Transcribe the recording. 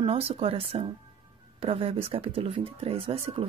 Nosso coração. Provérbios capítulo 23, versículo